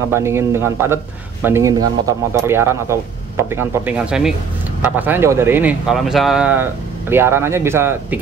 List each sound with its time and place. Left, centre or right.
0.1 s speech: centre